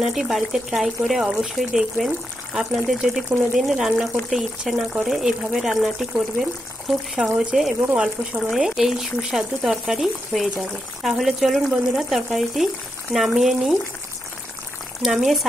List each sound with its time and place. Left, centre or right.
0.0 s speech: centre
7.3 s speech: centre
7.8 s speech: centre
8.5 s speech: centre
15.0 s speech: centre